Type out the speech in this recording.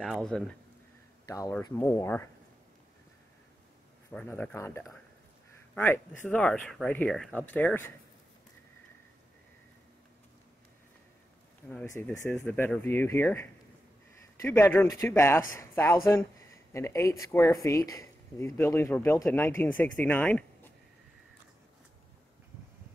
$1,000 more for another condo. All right, this is ours right here, upstairs. And obviously this is the better view here. 2 bedrooms, 2 baths, 1,008 square feet. These buildings were built in 1969.